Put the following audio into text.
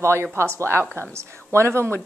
All your possible outcomes. One of them would